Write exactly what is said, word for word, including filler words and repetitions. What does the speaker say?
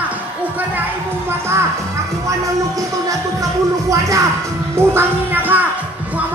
Uka na imong mata. Ako anang lukito na ito sa bulugwada. Putang ina ka.